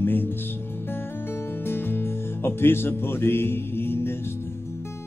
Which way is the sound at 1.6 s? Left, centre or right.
Left.